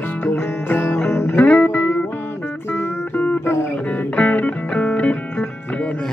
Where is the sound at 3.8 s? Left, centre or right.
Left.